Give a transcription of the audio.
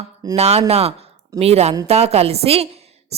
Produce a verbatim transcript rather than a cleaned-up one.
నాన్న మీరంతా కలిసి.